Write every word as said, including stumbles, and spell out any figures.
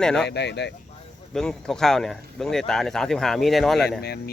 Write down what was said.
เนี่ยเนาะ ได้ได้ เบิ้งคร่าวๆเนี่ยเบิ้งด้วยตาเนี่ยสามสิบห้ามีแน่นอนแล้วเนี่ย แมน.